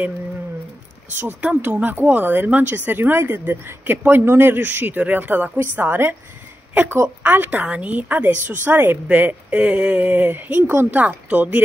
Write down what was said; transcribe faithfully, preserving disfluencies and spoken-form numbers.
Soltanto una quota del Manchester United che poi non è riuscito in realtà ad acquistare. Ecco, Al-Thani adesso sarebbe eh, in contatto diretto.